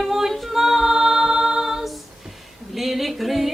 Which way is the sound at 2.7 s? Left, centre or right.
Centre.